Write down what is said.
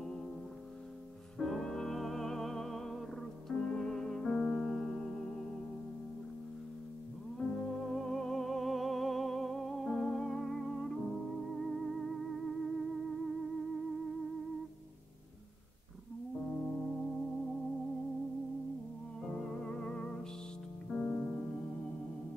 Warte nur,